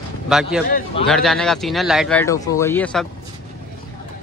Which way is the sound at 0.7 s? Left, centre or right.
Left.